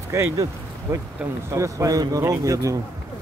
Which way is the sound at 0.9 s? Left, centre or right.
Right.